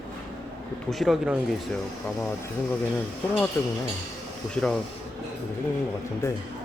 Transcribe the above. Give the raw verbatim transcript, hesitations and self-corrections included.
그 도시락이라는 게 있어요. 아마 제 생각에는 코로나 때문에 도시락이 생긴 것 같은데.